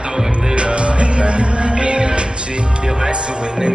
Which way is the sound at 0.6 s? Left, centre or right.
Right.